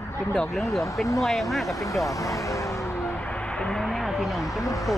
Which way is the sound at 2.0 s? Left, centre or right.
Left.